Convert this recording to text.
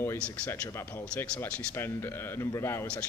Noise, etc. about politics. I'll actually spend a number of hours actually.